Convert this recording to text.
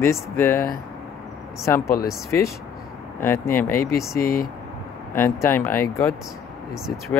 This the sample is fish and name ABC, and time I got is 12.